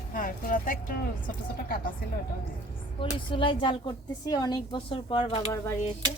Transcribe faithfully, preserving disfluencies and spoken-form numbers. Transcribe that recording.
হ্যাঁ, কুড়াতে একটু ছোট ছোট কাটা ছিল, ওটাও দিয়ে দিচ্ছি। কলি চুলায় জাল করতেছি অনেক বছর পর বাবার বাড়ি এসে।